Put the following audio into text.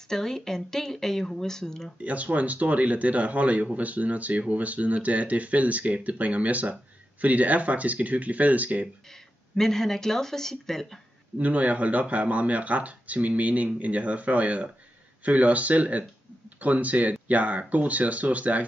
Stadig er en del af Jehovas Vidner. Jeg tror, en stor del af det, der holder Jehovas Vidner til Jehovas Vidner, det er det fællesskab, det bringer med sig. Fordi det er faktisk et hyggeligt fællesskab. Men han er glad for sit valg. Nu når jeg er holdt op, har jeg meget mere ret til min mening, end jeg havde før. Jeg føler også selv, at grunden til, at jeg er god til at stå stærkt,